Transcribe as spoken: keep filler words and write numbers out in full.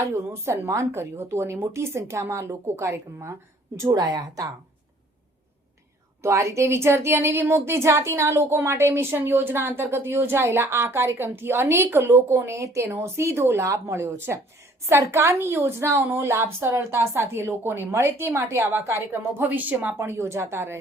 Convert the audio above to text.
સન્માન કર્યું હતું અને મોટી સંખ્યામાં લોકો કાર્યક્રમમાં જોડાયા હતા. તો આ રીતે વિચરતી અને વિમુક્તિ જાતિના લોકો માટે મિશન યોજના અંતર્ગત યોજાયેલા આ કાર્યક્રમથી અનેક લોકોને તેનો સીધો લાભ મળ્યો છે. સરકારની યોજનાઓનો લાભ સરળતા સાથે લોકોને મળે તે માટે આવા કાર્યક્રમો ભવિષ્યમાં પણ યોજાતા રહે.